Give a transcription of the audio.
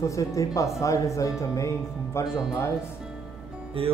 Você tem passagens aí também com vários jornais.